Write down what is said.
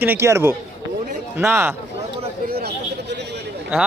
কিনে কি আরবো না। হ্যাঁ।